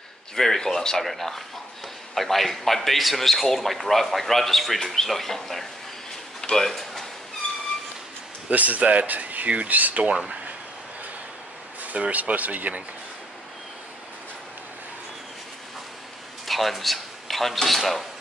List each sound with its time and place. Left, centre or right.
0.4 s a man's voice: centre
6.7 s a sound: centre
8.5 s speech: right
11.8 s speech: right
16.4 s speech: centre